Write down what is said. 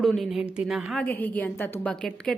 ನಿನ್ನ ಹೆಂಡ್ತಿನ, ಹಾಗೆ ಹೀಗೆ ಅಂತ ತುಂಬ ಕೆಟ್ಟ ಕೆಟ್ಟ.